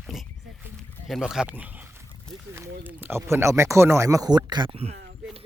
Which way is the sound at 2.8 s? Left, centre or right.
Right.